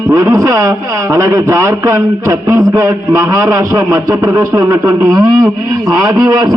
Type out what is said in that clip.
ఒడిశా, అలాగే జార్ఖండ్, ఛత్తీస్గఢ్, మహారాష్ట్ర, మధ్యప్రదేశ్లో ఉన్నటువంటి ఈ ఆదివాసీ.